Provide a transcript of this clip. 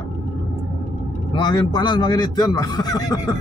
Makin panas makin edan, Pak.